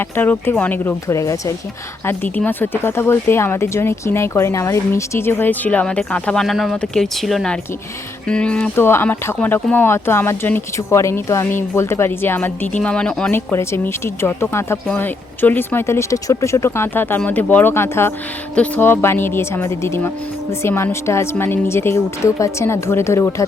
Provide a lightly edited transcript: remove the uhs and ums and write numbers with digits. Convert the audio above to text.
একটা রোগ থেকে অনেক রোগ ধরে গেছে আর কি। আর দিদিমা সত্যি কথা বলতে আমাদের জন্য কী নাই করেনি। আমাদের মিষ্টি যে হয়েছিল, আমাদের কাঁথা বানানোর মতো কেউ ছিল না আর কি। তো আমার ঠাকুমা টাকুমাও অত আমার জন্য কিছু করেনি। তো আমি বলতে পারি যে আমার দিদিমা মানে অনেক করেছে। মিষ্টির যত কাঁথা, 40-45টা ছোট্ট ছোটো কাঁথা, তার মধ্যে বড় কাঁথা, তো সব বানিয়ে দিয়েছে আমাদের দিদিমা। তো সে মানুষটা আজ মানে নিজে থেকে উঠতেও পারছে না, ধরে ধরে ওঠা।